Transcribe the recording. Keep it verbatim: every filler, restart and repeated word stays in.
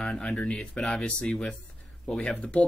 On underneath. But obviously with what we have the bullpen.